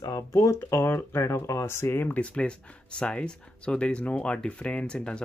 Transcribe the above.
Both are kind of same display size, so there is no difference in terms